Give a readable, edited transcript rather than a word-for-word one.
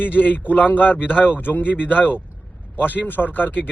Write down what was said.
যে এই কুলাঙ্গার বিধায়ক, জঙ্গি বিধায়ক অসীম সরকারকে।